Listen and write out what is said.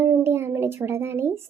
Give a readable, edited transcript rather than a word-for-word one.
నుండి ఆమెను చూడగానే.